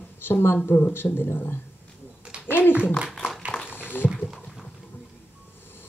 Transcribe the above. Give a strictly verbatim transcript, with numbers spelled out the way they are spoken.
सम्मानपूर्वक सुनिदिनु होला। एनिथिङ।